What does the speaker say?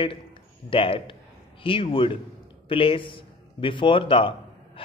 That he would place before the.